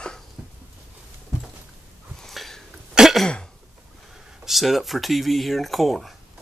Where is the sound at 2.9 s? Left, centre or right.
Centre.